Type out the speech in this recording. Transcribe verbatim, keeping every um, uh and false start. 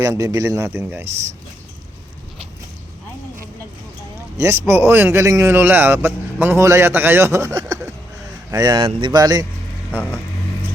Ayan, bibilin natin, guys. Ay, nag-vlog po kayo. Yes po. Oh, ang galing nyo, Lola. Ba't manghula yata kayo? Ayan, di bali? Oo.